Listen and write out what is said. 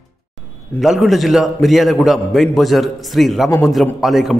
నల్గొండ జిల్లా మిర్యాలగూడ మెయిన్ బజార్ శ్రీ రామమందిరం ఆలయ.